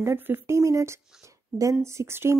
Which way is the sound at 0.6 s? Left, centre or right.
Right.